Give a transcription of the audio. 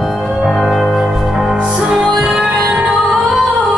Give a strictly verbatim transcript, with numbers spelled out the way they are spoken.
Somewhere in